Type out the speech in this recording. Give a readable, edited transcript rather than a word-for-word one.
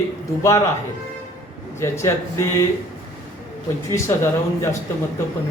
दुबार आहे, ज्याच्यातले 25,000हून जास्त मतं.